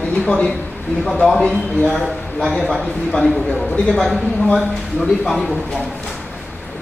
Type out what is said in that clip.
300 দিন, 310 দিন ইয়াৰ লাগে বাকীখিনি পানী কঢ়িয়াব। গতিকে বাকীখিনি সময়ত নদীত পানী বহুত কম।